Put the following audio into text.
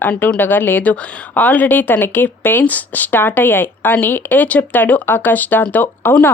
అంటూ ఉండగా, లేదు, ఆల్రెడీ తనకి పెయిన్స్ స్టార్ట్ అయ్యాయి అని చెప్తాడు ఆకాష్. దాంతో అవునా?